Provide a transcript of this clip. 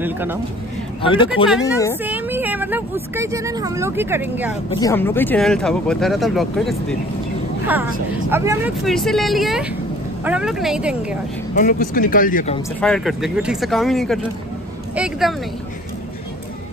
Channel का नाम अभी तक खोले नहीं है। सेम ही है, मतलब उसका ही चैनल हम लोग ही करेंगे आप। मतलब हम लोग का ही चैनल था, वो बता रहा था ब्लॉग कर कैसे दे। हाँ, अभी हम लोग फिर से ले लिए और हम लोग नहीं देंगे। और हम लोग उसको निकाल दिया काम से, फायर कर दिया क्योंकि ठीक से काम ही नहीं कर रहा। एकदम नहीं।